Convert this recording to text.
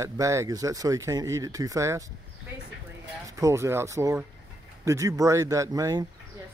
That bag, is that so he can't eat it too fast? Basically, yeah. Just pulls it out slower. Did you braid that mane? Yes.